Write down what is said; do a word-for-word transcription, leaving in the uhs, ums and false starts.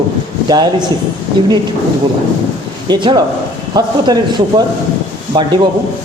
Dialysis unit উদ্বোধন। এছাড়াও হাসপাতালের সুপার বান্টিবাবু।